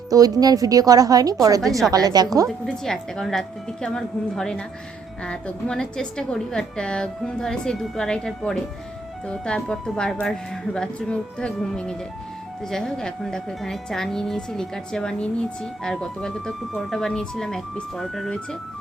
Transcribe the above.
তো ওই দিন আর ভিডিও করা হয়নি, পরের দিন সকালে দেখো। উঠেছি 8টা, কারণ রাতের দিকে আমার ঘুম ধরে না। তো ঘুমানোর চেষ্টা করি, বাট ঘুম ধরে সেই 2টো 2:30টার পরে। তো তারপর তো বারবার বাথরুমে উঠতে হয়, ঘুম ভেঙে যায়। তো যাই হোক, এখন দেখো এখানে চা নিয়ে নিয়েছি, লিকার চা বানিয়ে নিয়েছি। আর গতকালকে তো একটু পরোটা বানিয়েছিলাম, এক পিস পরোটা রয়েছে।